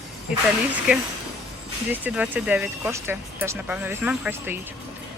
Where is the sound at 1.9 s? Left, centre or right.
Centre.